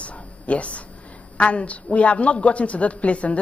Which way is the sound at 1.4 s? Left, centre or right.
Left.